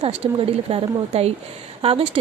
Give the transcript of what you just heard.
అష్టమి గడియలు ప్రారంభమవుతాయి. ఆగస్టు